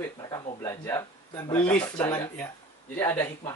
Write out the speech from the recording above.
It. Mereka mau belajar, mereka dan believe percaya. Dengan ya. Jadi ada hikmah.